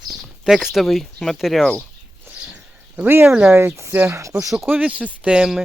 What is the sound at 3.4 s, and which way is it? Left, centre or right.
Speech, right.